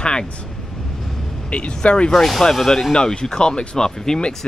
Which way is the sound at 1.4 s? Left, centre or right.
Left.